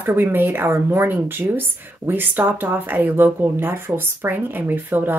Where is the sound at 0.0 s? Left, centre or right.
Right.